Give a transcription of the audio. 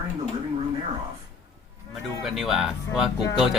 Turning the living room air off. มาดูกันดีกว่าว่า Google จะ